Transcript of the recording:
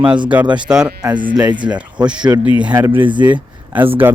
Əziz qardaşlar, əziz izləyicilər, xoş gördük hər birinizi. Əziz.